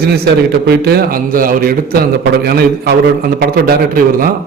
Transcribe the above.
Rajini sir கிட்ட போயிட்டு அந்த அவர் எடுத்த அந்த படம், ஏன்னா அவர் அந்த படத்தோட டேரக்டர் இவர் தான்.